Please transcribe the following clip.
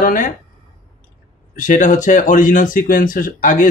কারণে সেটা হচ্ছে অরিজিনাল সিকোয়েন্সের আগে।